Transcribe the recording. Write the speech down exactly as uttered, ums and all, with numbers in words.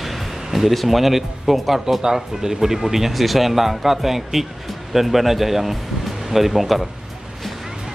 Nah, jadi semuanya dibongkar total tuh dari bodi-bodinya, sisa yang rangka, tangki, dan ban aja yang nggak dibongkar.